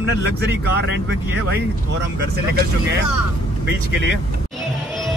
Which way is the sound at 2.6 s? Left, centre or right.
Right.